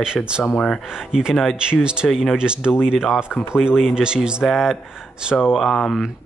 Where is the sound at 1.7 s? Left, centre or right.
Right.